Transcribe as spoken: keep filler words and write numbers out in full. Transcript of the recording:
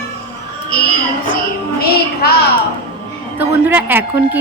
এই যে মেঘা। তো বন্ধুরা, এখন।